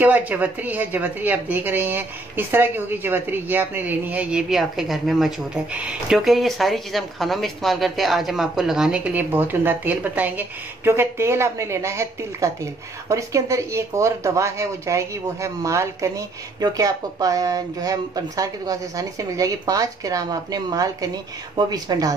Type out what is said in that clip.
के बाद जवत्री है, जवत्री आप देख रहे हैं इस तरह की होगी जवत्री, ये आपने लेनी है, ये भी आपके घर में मौजूद है। क्योंकि ये सारी चीज़ें हम खानों में इस्तेमाल करते हैं। आज हम आपको लगाने के लिए बहुत ही उम्दा तेल बताएंगे, क्योंकि तेल आपने लेना है तिल का तेल, और इसके अंदर एक और दवा है वो जाएगी, वो है मालकनी, जो कि आपको जो है पंसार की दुकान से आसानी से मिल जाएगी। 5 ग्राम आपने मालकनी वो भी इसमें डाल।